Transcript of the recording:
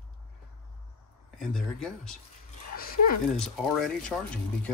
And there it goes. It is already charging because